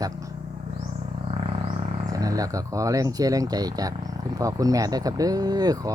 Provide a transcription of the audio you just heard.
ครับ ฉะนั้นแล้วก็ขอแรงเชียร์แรงใจจากคุณพ่อคุณแม่ด้วยครับเด้อขอ